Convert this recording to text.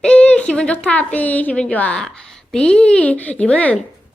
삐, 기분 좋다. 삐, 기분 좋아. 삐, 이번엔.